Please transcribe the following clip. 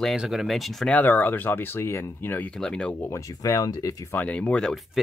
Lands I'm going to mention for now. There are others, obviously, and you know, you can let me know what ones you found if you find any more that would fit.